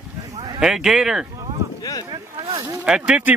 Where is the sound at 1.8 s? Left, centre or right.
Left.